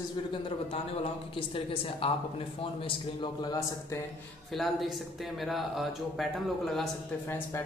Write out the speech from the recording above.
इस वीडियो के अंदर बताने वाला हूं कि किस तरीके से आप अपने फ़ोन में स्क्रीन लॉक लगा सकते हैं। फिलहाल देख सकते हैं मेरा जो पैटर्न लॉक लगा सकते हैं फ्रेंड्स।